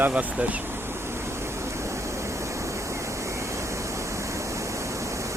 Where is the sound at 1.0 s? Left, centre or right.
Right.